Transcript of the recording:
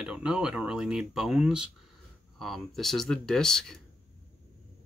I don't know. I don't really need bones. This is the disc.